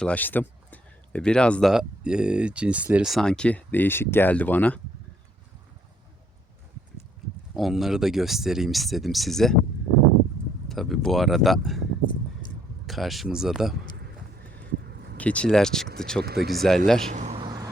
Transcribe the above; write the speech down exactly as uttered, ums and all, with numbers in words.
Karşılaştım. Biraz da e, cinsleri sanki değişik geldi bana. Onları da göstereyim istedim size. Tabi bu arada karşımıza da keçiler çıktı. Çok da güzeller.